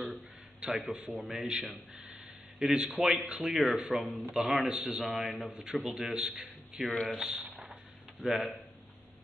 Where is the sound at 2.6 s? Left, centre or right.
Centre.